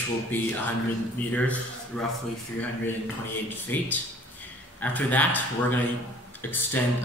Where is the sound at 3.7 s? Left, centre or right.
Centre.